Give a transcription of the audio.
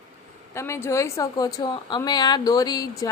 તમે જોઈ શકો છો, અમે આ દોરી.